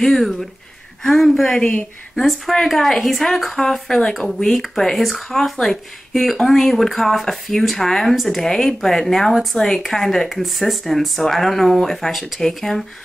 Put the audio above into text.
Dude, huh, buddy? And this poor guy, he's had a cough for like a week, but his cough, like, he only would cough a few times a day, but now it's like kind of consistent, so I don't know if I should take him.